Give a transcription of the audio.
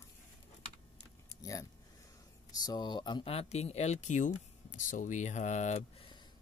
Yan. So, ang ating LQ, so we have